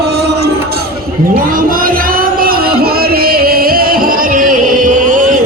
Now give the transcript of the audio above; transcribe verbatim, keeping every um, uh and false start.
Rama Rama Hare Hare.